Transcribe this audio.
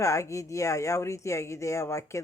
ಆಗಿದೆಯಾ, ಯಾವ ರೀತಿ ಆಗಿದೆ ಆ ವಾಕ್ಯದ.